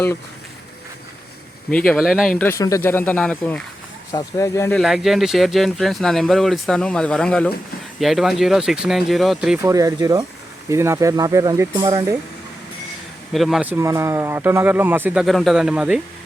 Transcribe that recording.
మీకు ఎవరైనా ఇంట్రెస్ట్ ఉంటే జరంతా నాకు సబ్స్క్రైబ్ చేయండి, లైక్ చేయండి, షేర్ చేయండి ఫ్రెండ్స్. నా నెంబర్ కూడా ఇస్తాను. మాది వరంగల్, 8106903480. ఇది నా పేరు రంజిత్ కుమార్ అండి. మీరు మన ఆటోనగర్లో మసీద్ దగ్గర ఉంటుందండి మాది.